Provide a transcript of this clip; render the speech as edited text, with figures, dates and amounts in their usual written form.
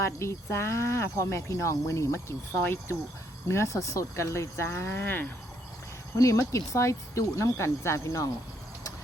วัสดีจ้าพ่อแม่พี่น้องมื้อนี้มากินซอยจุ เนื้อสดๆกันเลยจ้า มื้อนี้มากินซอยจุนำกันจ้าพี่น้อง